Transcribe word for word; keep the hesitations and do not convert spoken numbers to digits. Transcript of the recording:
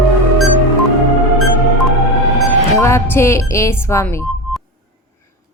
જવાબ છે એ સ્વામી.